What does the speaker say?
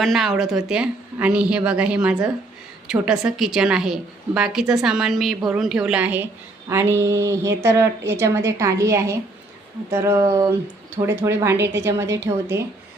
सर्वांना आवडत होते. आणि हे बघा, हे माझं छोटंसं किचन आहे. बाकीचं सामान मी भरून ठेवलं आहे. आणि हे तर याच्यामध्ये टाली आहे, तर थोडे थोडे भांडे त्याच्यामध्ये ठेवते.